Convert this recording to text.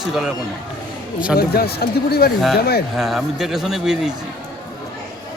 দলের ওখানে। শান্তিপুরি বাড়ি জামাইয়ের? হ্যাঁ, আমি দেখে শুনে বিয়ে দিয়েছি।